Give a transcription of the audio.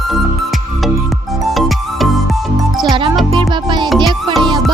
જો રામાપીર બાપાની દેખ પણ અહીંયા.